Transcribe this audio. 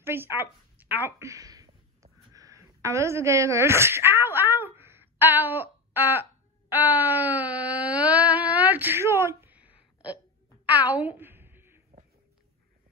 Face out, out. Ow, ow, ow, ow, ow.